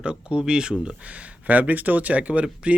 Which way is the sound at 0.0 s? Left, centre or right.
Right.